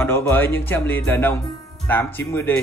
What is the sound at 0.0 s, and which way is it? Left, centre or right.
Speech, centre.